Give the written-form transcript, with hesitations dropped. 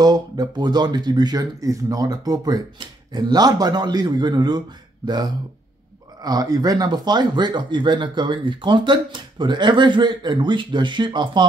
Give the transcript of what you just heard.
So the Poisson distribution is not appropriate. And last but not least, we're going to do the event number 5, rate of event occurring is constant. So the average rate at which the sheep are found.